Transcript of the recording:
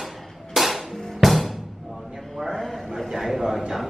Rồi nhanh quá, lại chạy rồi chậm.